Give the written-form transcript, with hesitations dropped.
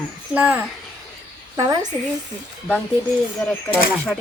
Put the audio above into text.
না, বাবার কাছে গেছি। বাংতি দিয়ে যারা।